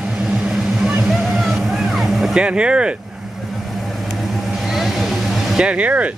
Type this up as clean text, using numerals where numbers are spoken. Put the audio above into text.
I can't hear it. Can't hear it.